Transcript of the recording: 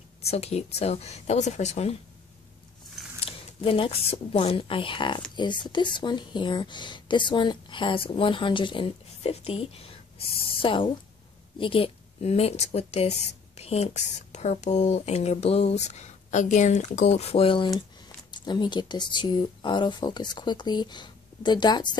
So cute. So that was the first one. The next one I have is this one here. This one has 150. So you get mint with this, pinks, purple, and your blues. Again, gold foiling. Let me get this to autofocus quickly. The dots